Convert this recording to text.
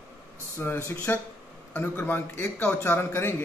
शिक्षक अनुक्रमांक 1 का उच्चारण करेंगे।